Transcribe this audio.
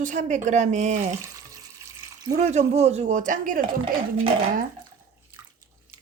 300g에 물을 좀 부어주고 짠기를 좀 빼줍니다.